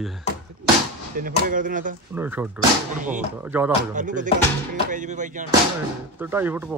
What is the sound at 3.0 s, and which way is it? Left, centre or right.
Speech, centre.